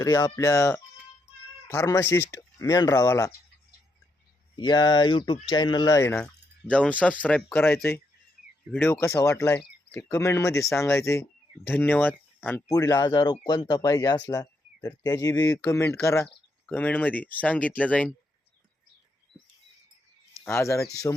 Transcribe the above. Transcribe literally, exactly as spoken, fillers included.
तरी आपल्या फार्मासिस्ट मेंढरावाला या यूट्यूब चॅनलला आहे ना जाऊन सबस्क्राईब करायचं आहे. व्हिडिओ कसा वाटला आहे ते कमेंटमध्ये सांगायचे. धन्यवाद. आणि पुढील आजार कोणता पाहिजे असला तर त्याची बी कमेंट करा, कमेंटमध्ये सांगितलं जाईन आजाराची. सं.